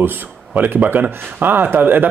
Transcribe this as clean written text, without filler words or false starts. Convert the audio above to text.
Olha que bacana. Ah, tá, é da